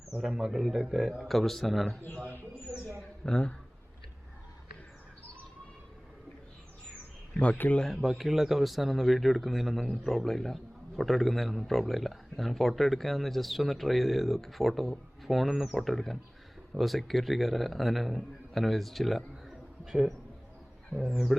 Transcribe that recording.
അവരെ മകളുടെയൊക്കെ ഖബർസ്ഥാനാണ്. ബാക്കിയുള്ള ഖബർസ്ഥാനൊന്നും video എടുക്കുന്നതിനൊന്നും problem ഇല്ല, ഫോട്ടോ എടുക്കുന്നതിനൊന്നും പ്രോബ്ലം ഇല്ല. ഞാൻ ഫോട്ടോ എടുക്കാമെന്ന് ജസ്റ്റ് ഒന്ന് ട്രൈ ചെയ്ത് നോക്കി, ഫോണിൽ നിന്ന് ഫോട്ടോ എടുക്കാൻ. അപ്പോൾ സെക്യൂരിറ്റിക്കാരെ അതിന് അനുവദിച്ചില്ല. പക്ഷേ ഇവിടെ.